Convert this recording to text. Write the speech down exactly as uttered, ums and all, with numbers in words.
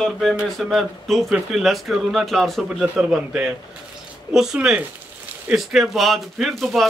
रुपये में से मैं to fifty less करूँ ना, चार सौ पचहत्तर बनते हैं उसमें। इसके बाद फिर दोबारा।